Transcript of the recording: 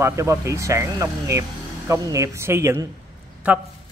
Hợp cho bơm thủy sản, nông nghiệp, công nghiệp, xây dựng. Top.